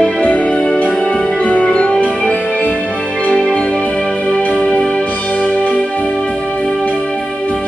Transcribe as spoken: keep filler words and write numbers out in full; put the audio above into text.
(no speech)